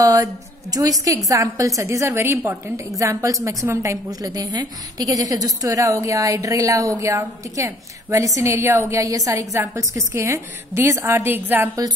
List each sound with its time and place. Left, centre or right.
0.0 s a woman's voice: right